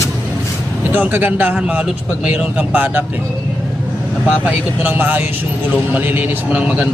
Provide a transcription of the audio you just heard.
Ito ang kagandahan mga lods pag mayroon kang padak eh. Napapaikot mo ng maayos yung gulong, malilinis mo ng maganda.